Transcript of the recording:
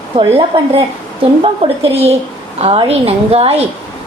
தொல்லை பண்ற, துன்பம் கொடுக்கிறியே ஆழி நங்காய்.